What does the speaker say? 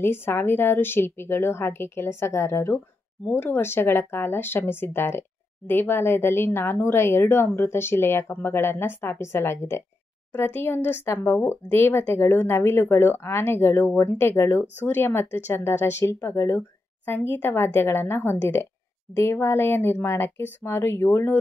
ಸಾವಿರಾರು ಶಿಲ್ಪಿಗಳು ಹಾಗೆ ಕೆಲಸಗಾರರು 3 ವರ್ಷಗಳ ಕಾಲ ಶ್ರಮಿಸಿದ್ದಾರೆ. ದೇವಾಲಯದಲ್ಲಿ 402 ಅಮೃತಶಿಲೆಯ ಕಂಬಗಳನ್ನು ಸ್ಥಾಪಿಸಲಾಗಿದೆ. ಪ್ರತಿಯೊಂದು ಸ್ತಂಭವು ದೇವತೆಗಳು, ನವಿಲುಗಳು, ಆನೆಗಳು, ಒಂಟೆಗಳು, ಸೂರ್ಯ ಮತ್ತು ಚಂದ್ರರ ಶಿಲ್ಪಗಳು, ಸಂಗೀತ ವಾದ್ಯಗಳನ್ನು ಹೊಂದಿದೆ. ದೇವಾಲಯ ನಿರ್ಮಾಣಕ್ಕೆ ಸುಮಾರು 700.